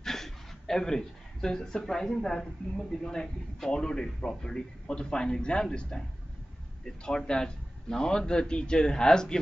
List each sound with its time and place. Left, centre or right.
0.0 s speech: centre